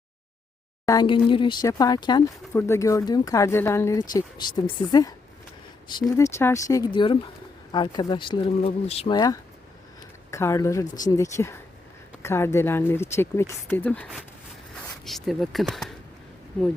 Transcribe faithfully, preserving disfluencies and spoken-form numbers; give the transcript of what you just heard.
Ben gün yürüyüş yaparken burada gördüğüm kardelenleri çekmiştim size. Şimdi de çarşıya gidiyorum arkadaşlarımla buluşmaya. Karların içindeki kardelenleri çekmek istedim. İşte bakın.